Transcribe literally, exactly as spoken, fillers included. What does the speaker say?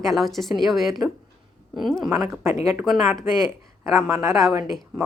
ఎలా వచ్చేసినాయో వేర్లు. మనకు పని కట్టుకుని నాటితే రమ్మన్నా రావండి.